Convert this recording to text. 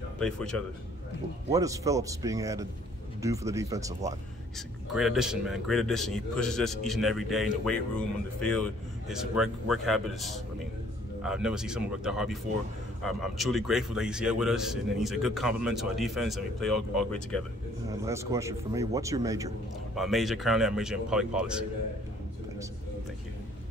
Play for each other. What does Phillips being added do for the defensive line? He's a great addition, man. Great addition. He pushes us each and every day in the weight room, on the field. His work habit is, I mean, I've never seen someone work that hard before. I'm truly grateful that he's here with us, and then he's a good complement to our defense, and we play all great together. And last question for me, what's your major? My major currently, I'm majoring in public policy. Thanks. Thank you.